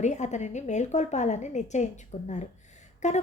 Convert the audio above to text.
అతనిని మేల్కొల్పాలని నిశ్చయించుకున్నారు. కనుక.